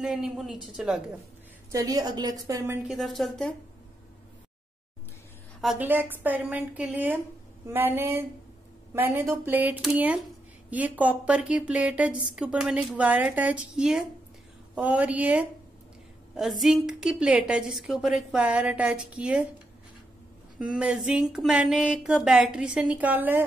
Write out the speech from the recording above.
नींबू नीचे चला गया। चलिए अगले एक्सपेरिमेंट की तरफ चलते हैं। अगले एक्सपेरिमेंट के लिए मैंने दो प्लेट ली है। ये कॉपर की प्लेट है जिसके ऊपर मैंने एक वायर अटैच की है, और ये जिंक की प्लेट है जिसके ऊपर एक वायर अटैच की है। जिंक मैंने एक बैटरी से निकाला है।